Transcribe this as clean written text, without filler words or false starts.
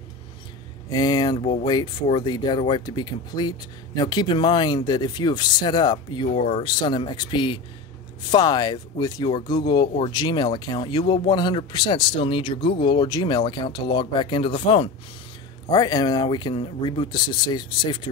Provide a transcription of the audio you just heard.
And we'll wait for the data wipe to be complete. Now keep in mind that if you have set up your SunMXP 5 with your Google or Gmail account, you will 100% still need your Google or Gmail account to log back into the phone. All right, and now we can reboot this. It's safe to